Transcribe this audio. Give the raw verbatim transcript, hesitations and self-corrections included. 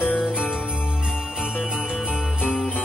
(no speech)